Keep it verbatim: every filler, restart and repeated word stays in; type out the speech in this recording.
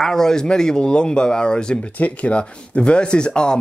Arrows, medieval longbow arrows in particular, versus armor.